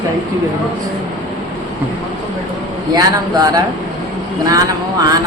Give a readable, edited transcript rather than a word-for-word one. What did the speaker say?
Thank you very much. ధ్యానం ద్వారా జ్ఞానము, ఆనందం.